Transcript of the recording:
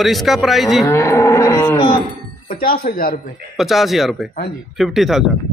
और इसका प्राइस जी? इसका 50,000 रुपये। 50,000 रुपये। हाँ जी। 50,000।